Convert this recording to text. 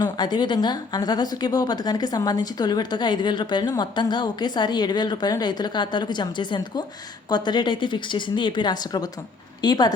అదేవిధంగా అన్నదాత సుఖీభవ పథకానికి సంబంధించి తొలి విడతగా 5,000 రూపాయలను మొత్తంగా ఒకేసారి 7,000 రూపాయలను రైతుల ఖాతాలకు జమ చేసేందుకు కొత్త డేట్ అయితే ఫిక్స్ చేసింది ఏపీ రాష్ట్ర ప్రభుత్వం. ఈ పథకం.